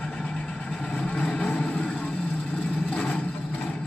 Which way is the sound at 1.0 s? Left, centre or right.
Left.